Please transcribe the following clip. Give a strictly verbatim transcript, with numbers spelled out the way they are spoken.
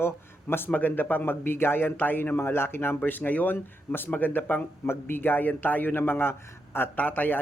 Mas maganda pang magbigayan tayo ng mga lucky numbers ngayon. Mas maganda pang magbigayan tayo ng mga uh, tatayaan.